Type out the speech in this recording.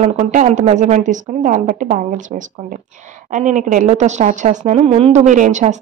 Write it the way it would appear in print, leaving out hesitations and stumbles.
అనుకుంటే అంత మెజర్మెంట్ తీసుకుని దాన్ని బట్టి బ్యాంగిల్స్ వేసుకోండి. అండ్ నేను ఇక్కడ ఎల్లోతో స్టార్ట్ చేస్తున్నాను. ముందు మీరు ఏం చేస్తారు?